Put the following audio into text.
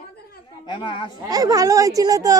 এই ভালো হয়েছিল তো।